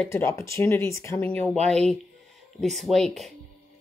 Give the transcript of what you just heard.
Opportunities coming your way this week.